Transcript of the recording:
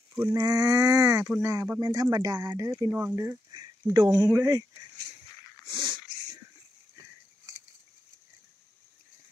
พุ้นน่า พุ้นน่า บ่แม่นธรรมดาเด้อพี่น้องเด้อ ดงเลย